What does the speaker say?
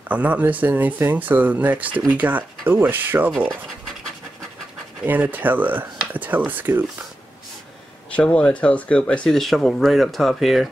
I'm not missing anything, so next we got, oh, a shovel. And a telescope. Shovel and a telescope. I see the shovel right up top here.